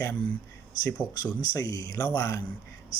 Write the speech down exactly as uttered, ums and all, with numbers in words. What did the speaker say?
กรม สิบหกศูนย์สี่ ระหว่าง